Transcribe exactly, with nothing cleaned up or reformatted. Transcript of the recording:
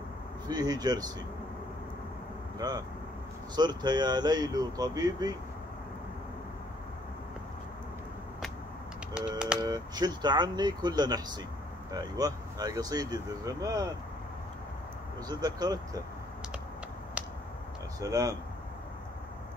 فيه جرسي. آه. صرت يا ليل طبيبي، آه. شلت عني كل نحسي. أيوه، هاي قصيدة زمان بس تذكرتها. يا سلام.